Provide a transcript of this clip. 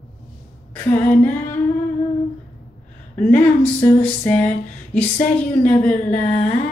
Cry now. Now I'm so sad. You said you never lie.